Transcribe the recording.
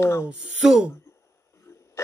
Su.